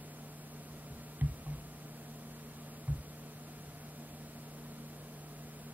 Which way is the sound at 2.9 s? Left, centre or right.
Right.